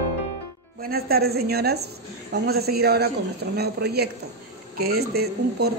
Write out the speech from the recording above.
Buenas tardes, señoras. Vamos a seguir ahora con nuestro nuevo proyecto, que es de un